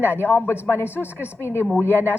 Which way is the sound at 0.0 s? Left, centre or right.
Left.